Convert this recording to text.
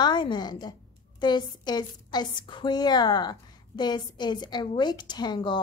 Diamond. This is a square. This is a rectangle.